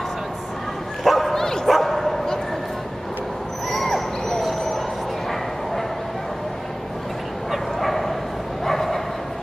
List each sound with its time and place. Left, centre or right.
1.0 s bow-wow: centre
1.3 s bow-wow: centre
1.7 s bow-wow: centre
3.7 s owl: centre
7.5 s bow-wow: centre